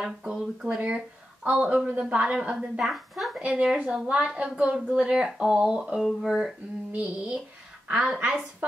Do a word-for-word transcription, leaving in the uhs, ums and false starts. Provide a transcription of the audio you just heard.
Of gold glitter all over the bottom of the bathtub, and there's a lot of gold glitter all over me. Um, as far